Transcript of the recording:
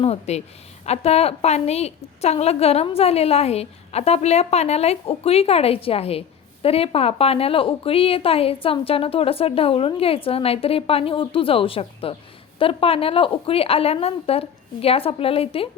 होते. आता पाणी चांगलं गरम झालेलं आहे. आता आपल्या पाण्याला एक उकळी काढायची आहे. तर हे पहा, पाण्याला उकळी येत आहे. चमच्यानं थोडंसं ढवळून घ्यायचं, नाहीतर हे पाणी उतू जाऊ शकतं. तर पाण्याला उकळी आल्यानंतर गॅस आपल्याला इथे